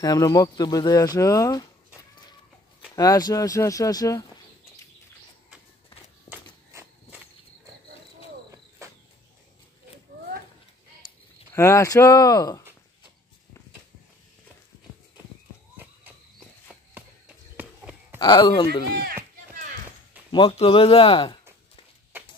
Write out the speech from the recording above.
হ্যাঁ, আমরা মক্তবে যাই। আসো আসো আসো আসো আসো। হ্যাঁ আসো। আলহামদুলিল্লাহ, মক্তবে যা।